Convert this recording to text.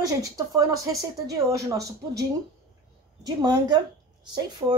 Gente, então foi a nossa receita de hoje, nosso pudim de manga sem forno.